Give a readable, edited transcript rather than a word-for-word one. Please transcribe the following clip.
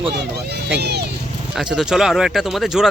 ধন্যবাদ, thank you. আচ্ছা, তো চলো আরও একটা তোমাদের জোড়া।